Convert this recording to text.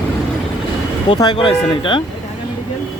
কোথায় করাইছেন এটা? ঢাকা মেডিকেল।